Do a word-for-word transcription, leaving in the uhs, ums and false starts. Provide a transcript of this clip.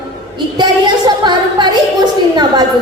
इत्यादी अशा पारंपरिक गोष्टींना बाजूला.